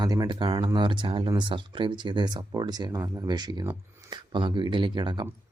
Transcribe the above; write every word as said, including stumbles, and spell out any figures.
ആദ്യമായിട്ട് കാണുന്നവർ ചാനലൊന്ന് സബ്സ്ക്രൈബ് ചെയ്ത് സപ്പോർട്ട് ചെയ്യണമെന്ന് അപേക്ഷിക്കുന്നു. അപ്പോൾ നമുക്ക് വീഡിയോയിലേക്ക് കടക്കാം.